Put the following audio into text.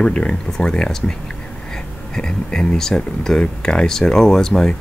Were doing before they asked me. And he said, the guy said, oh, as my